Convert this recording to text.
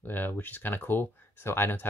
which is kind of cool. So item type.